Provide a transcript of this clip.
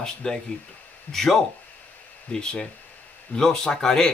De Egipto. Yo, dice, los sacaré.